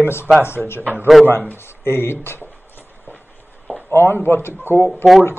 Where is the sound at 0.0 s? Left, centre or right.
Left.